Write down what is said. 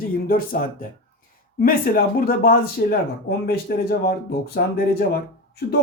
24 saatte. Mesela burada bazı şeyler var. 15 derece var, 90 derece var. Şu